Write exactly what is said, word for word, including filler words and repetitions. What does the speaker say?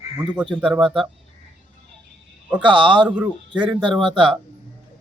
ముందుకు వచ్చిన తర్వాత ఒక ఆరుగురు చేరిన తర్వాత.